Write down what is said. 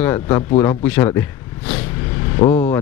Lampu isyarat dia. Oh.